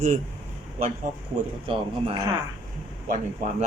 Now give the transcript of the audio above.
คือ วันครอบครัวที่เขาจองเข้ามา ค่ะ วันแห่งความ